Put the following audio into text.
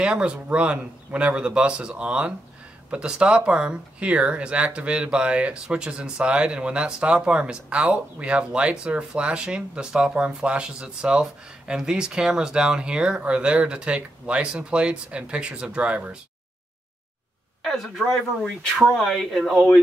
Cameras run whenever the bus is on, but the stop arm here is activated by switches inside, and when that stop arm is out, we have lights that are flashing. The stop arm flashes itself, and these cameras down here are there to take license plates and pictures of drivers. As a driver, we try and always